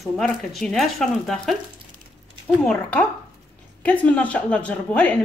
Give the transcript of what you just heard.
نتوما راه كتجي ناشفة من الداخل ومورقه. كنتمنى ان شاء الله تجربوها لأن.